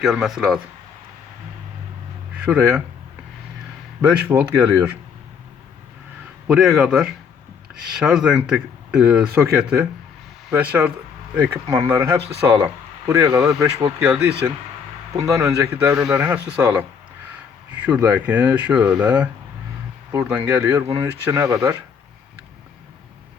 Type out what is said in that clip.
Gelmesi lazım. Şuraya 5 volt geliyor. Buraya kadar şarj soketi ve şarj ekipmanların hepsi sağlam. Buraya kadar 5 volt geldiği için bundan önceki devrelerin hepsi sağlam. Şuradaki şöyle buradan geliyor. Bunun içine kadar.